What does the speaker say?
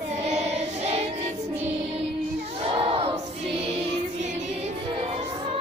Що в світі.